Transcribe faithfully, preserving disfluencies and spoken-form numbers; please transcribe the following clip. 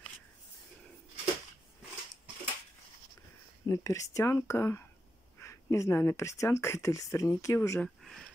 Наперстянка. Не знаю, наперстянка это или сорняки уже.